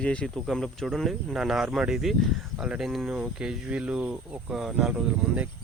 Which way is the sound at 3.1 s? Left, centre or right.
Centre.